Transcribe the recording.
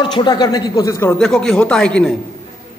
और छोटा करने की कोशिश करो, देखो कि होता है कि नहीं।